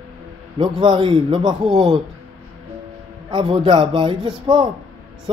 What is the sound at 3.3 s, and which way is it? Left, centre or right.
Speech, right.